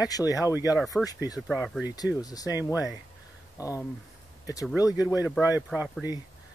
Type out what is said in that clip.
Actually, how we got our first piece of property too is the same way. It's a really good way to buy a property.